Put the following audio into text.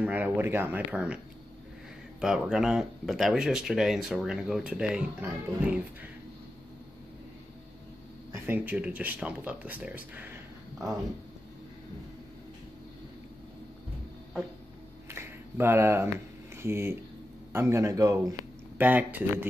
Right, I would have got my permit. But that was yesterday, and so we're gonna go today, and I think Judah just stumbled up the stairs. But I'm gonna go back to the